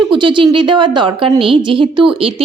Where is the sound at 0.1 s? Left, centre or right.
Centre.